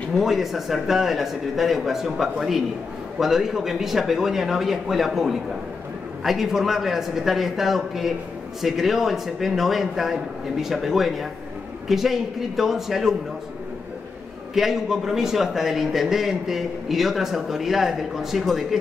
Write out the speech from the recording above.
Muy desacertada de la secretaria de Educación Pasqualini, cuando dijo que en Villa Pehuenia no había escuela pública. Hay que informarle a la secretaria de Estado que se creó el CPEM 90 en Villa Pehuenia, que ya hay inscrito 11 alumnos, que hay un compromiso hasta del intendente y de otras autoridades del Consejo de que